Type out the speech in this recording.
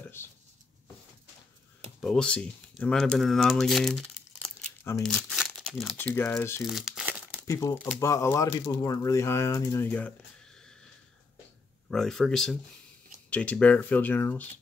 But we'll see. It might have been an anomaly game. I mean, you know, two guys who a lot of people who weren't really high on. You know, you got Riley Ferguson, JT Barrett, Field Generals.